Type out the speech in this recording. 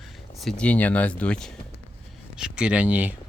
Сидіння у нас йдуть шкіряні.